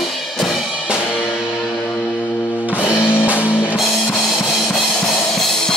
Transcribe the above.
(no speech)